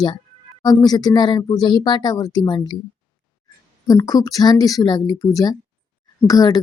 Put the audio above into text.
मग मी सत्यनारायण पूजा ही पाटावरती मांडली, पण खूप छान दिसू लागली पूजा. घट.